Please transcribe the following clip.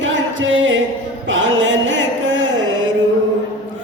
त्यांचे पालन करू.